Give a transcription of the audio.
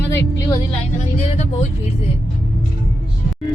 તો એટલી બધી લાઈન હતી. મંદિરે તો બહુ જ ભીડ છે.